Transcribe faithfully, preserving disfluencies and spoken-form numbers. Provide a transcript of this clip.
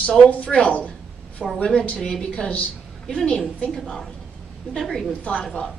So thrilled for women today because you didn't even think about it. You've never even thought about.